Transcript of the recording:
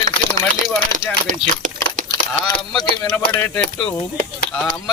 గెలిచింది మళ్ళీ world championship. ఆ అమ్మకి వినబడేటట్టు ఆ అమ్మ.